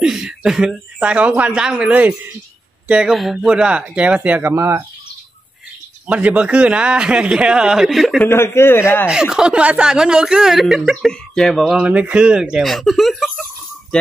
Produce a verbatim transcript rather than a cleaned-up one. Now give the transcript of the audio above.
ใส่ของควานช้างไปเลย แกก็พูดว่า แกก็เสียกลับมาว่า มันจะบ่คือนะ แกบอกมันบ่คือนะ ของมาสั่งมันบ่คือ อืมแกบอกว่ามันไม่คือ แกบอก